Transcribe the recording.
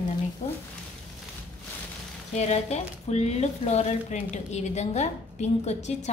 మీకు చీర అయితే full floral print, ఈ విధంగా పింక్ వచ్చి.